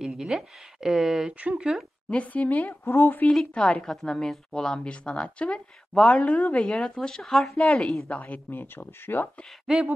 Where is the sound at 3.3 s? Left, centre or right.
Centre; by 6.7 s left.